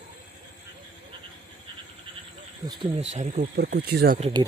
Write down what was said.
दोस्तों मेरे सर के ऊपर कुछ चीज़ आकर गिर।